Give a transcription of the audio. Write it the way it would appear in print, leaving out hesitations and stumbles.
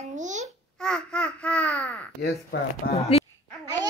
Ha ha ha. Yes, Papa.